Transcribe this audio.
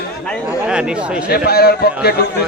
হ্যাঁ, নিশ্চয়ই। সে পায়রার পক্ষে।